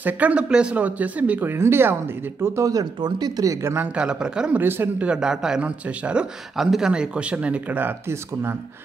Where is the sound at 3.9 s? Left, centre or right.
Centre.